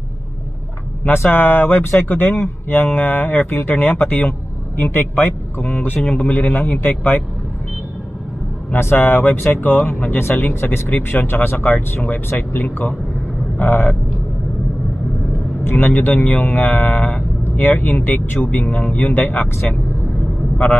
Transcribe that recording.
Nasa website ko din yung air filter na yan, pati yung intake pipe. Kung gusto niyo bumili rin ng intake pipe, nasa website ko, nandiyan sa link sa description tsaka sa cards yung website link ko. At tingnan nyo doon yung air intake tubing ng Hyundai Accent para